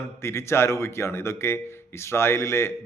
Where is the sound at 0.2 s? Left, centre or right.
Left.